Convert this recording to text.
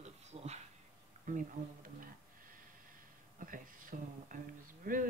The floor. I mean, all over the mat. Okay, so I was really